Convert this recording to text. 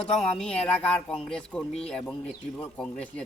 প্রথম আমি এলাকার কংগ্রেস কর্মী এবং নেতৃত্ব কংগ্রেস।